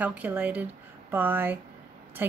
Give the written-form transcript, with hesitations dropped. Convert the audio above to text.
Calculated by